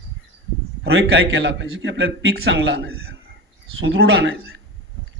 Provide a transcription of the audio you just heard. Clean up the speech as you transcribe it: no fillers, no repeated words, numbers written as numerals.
प्रयोग काय केला पाहिजे की आपल्याला पीक चांगलं आणायचं आहे, सुदृढ आणायचं आहे.